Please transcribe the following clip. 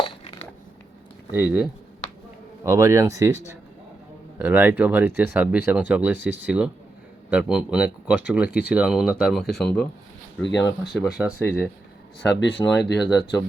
এই যে ovarian cyst, right ওভারিতে 26 এবং চকলেট সিস্ট ছিল। তারপর অনেক কষ্টগুলো কী ছিল আমি ওনার তার মুখে শুনবো। রুগী আমার পাশে বসা আছে। এই যে 26/9/2024।